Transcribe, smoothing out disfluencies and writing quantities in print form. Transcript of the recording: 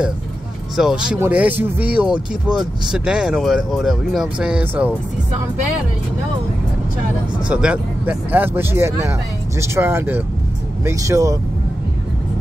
So she want an SUV or keep her sedan or whatever. You know what I'm saying? So see something better, you know. Try to. So that's where she at now. Just trying to make sure.